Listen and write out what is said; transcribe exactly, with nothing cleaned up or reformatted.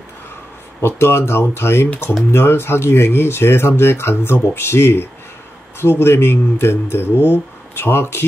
어떠한 downtime, 검열, 사기행위, 제삼자의 간섭 없이 프로그래밍 된 대로 정확히.